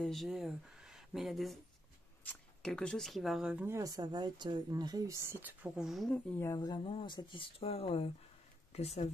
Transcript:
Mais il y a quelque chose qui va revenir, ça va être une réussite pour vous. Il y a vraiment cette histoire que ça